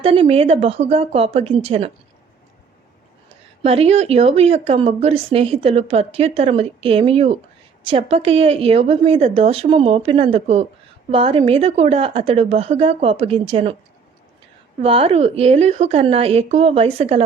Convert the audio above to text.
అతని మీద బహుగా కోపగించెను. మరియు యోబు యొక్క ముగ్గురు స్నేహితులు ప్రత్యుత్తరము ఏమియు చెప్పకయే యోబు మీద దోషము మోపినందుకు వారి మీద కూడా అతడు బహుగా కోపగించెను. వారు ఎలీహు కన్నా ఎక్కువ వయసు గల.